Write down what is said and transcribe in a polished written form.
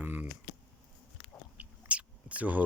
Цього.